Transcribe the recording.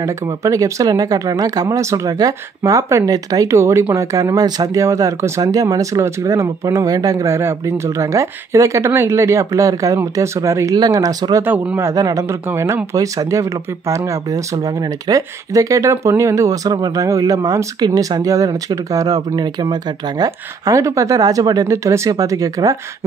நடக்கும். அப்போ இந்த எபிசோட் என்ன காட்டுறாங்கன்னா, கமலா சொல்கிறாங்க, மாப்பிள்ளை நேற்று நைட்டு ஓடி போன காரணமாக சந்தியாவாக தான் இருக்கும், சந்தியா மனசில் வச்சுக்கிட்டு தான் நம்ம பொண்ணு வேண்டாங்கிறாரு அப்படின்னு சொல்கிறாங்க. இதை கேட்டோன்னா இல்லடி அப்படிலாம் இருக்காதுன்னு முத்தையா சொல்கிறாரு. இல்லைங்க நான் சொல்கிறதா உண்மை, அதான் நடந்திருக்கும், வேணா போய் சந்தியா வீட்டில் போய் பாருங்க அப்படின்னு சொல்லுவாங்கன்னு நினைக்கிறேன். இதை கேட்டால் பொன்னி வந்து யோசனை பண்ணுறாங்க, இல்லை மாம்சுக்கு இன்னும் சந்தியாவை தான் நினச்சிக்கிட்டு இருக்காரோ அப்படின்னு நினைக்கிற மாதிரி காட்டுறாங்க. அங்கிட்டு பார்த்தா ராஜபாட்டி வந்து துளசியை பார்த்து கேட்குறா,